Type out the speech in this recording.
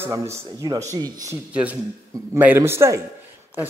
I'm just, you know, she just made a mistake. And